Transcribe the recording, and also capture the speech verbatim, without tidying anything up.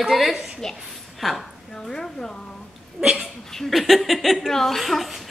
I did it? Yes. How? Roll, roll, roll. Roll.